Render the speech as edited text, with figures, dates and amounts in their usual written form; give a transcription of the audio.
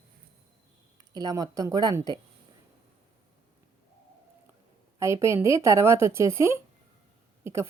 ఇలా మొత్తం కూడా అంతే అయిపోయింది. తర్వాత వచ్చేసి ఇక.